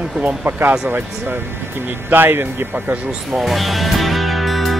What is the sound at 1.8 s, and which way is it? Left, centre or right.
Speech, right.